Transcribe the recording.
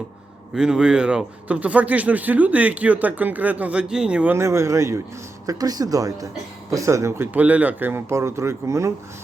Він виграв. Тобто фактично всі люди, які отак конкретно задіяні, вони виграють. Так присідайте, посидимо, хоч полялякаємо пару-тройку минут.